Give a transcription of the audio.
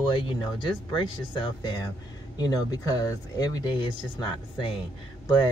You know, just brace yourself, fam, you know, because every day is just not the same. But